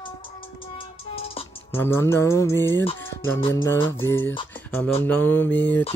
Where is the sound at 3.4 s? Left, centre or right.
Centre.